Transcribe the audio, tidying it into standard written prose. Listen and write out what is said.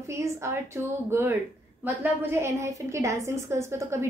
Are too good. मतलब मुझे एनहाइफन की डांसिंग स्किल्स पे तो कभी।